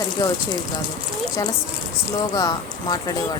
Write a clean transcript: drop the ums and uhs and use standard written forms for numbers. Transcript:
సరిగ్గా వచ్చేవి కాదు. చాలా స్లోగా మాట్లాడేవాడు.